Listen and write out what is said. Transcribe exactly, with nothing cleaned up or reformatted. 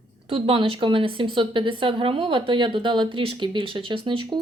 Тут баночка у мене сімсот п'ятдесят грамова, то я додала трішки більше чесничку.